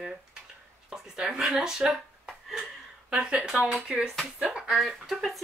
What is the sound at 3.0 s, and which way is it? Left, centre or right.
Speech, centre.